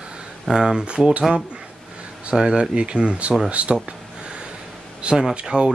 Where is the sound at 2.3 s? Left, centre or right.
Right.